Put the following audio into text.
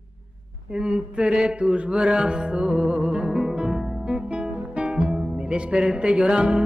Entre tus brazos me desperté llorando.